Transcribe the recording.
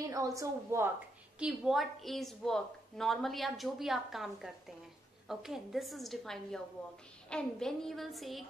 Also work, कि what is work. Normally आप जो भी आप काम करते हैं, okay, this is define your work. And when you will say.